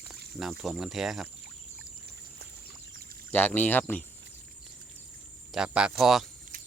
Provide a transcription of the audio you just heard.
น้ำท่วมกันแท้ครับ จากนี้ครับนี่ จากปากท่อ